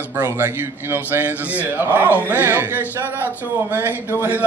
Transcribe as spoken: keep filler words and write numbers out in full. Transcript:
Bro. Like you, you know what I'm saying? Just Yeah. Okay, yeah, Oh man, yeah. okay. Shout out to him, man. He doing his.